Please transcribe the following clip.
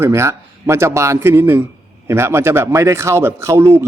เห็นไหมฮะมันจะบานขึ้นนิดนึงเห็นไหมฮะมันจะแบบไม่ได้เข้าแบบเข้ารูป